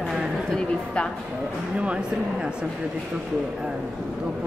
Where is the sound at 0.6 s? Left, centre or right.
Centre.